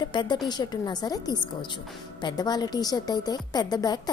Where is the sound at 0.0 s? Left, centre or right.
Centre.